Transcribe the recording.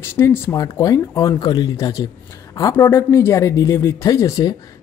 16 smart coin earn કરી લીધા છે. આ પ્રોડક્ટની જ્યારે ડિલિવરી થઈ જશે.